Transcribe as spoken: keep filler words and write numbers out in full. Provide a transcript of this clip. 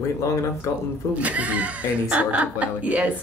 Wait long enough, Scotland will be any sort of weather. Yes.